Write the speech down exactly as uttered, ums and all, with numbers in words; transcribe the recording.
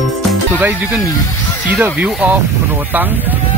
So guys, you can see the view of Rohtang.